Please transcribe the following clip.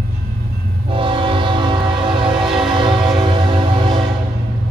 (no speech)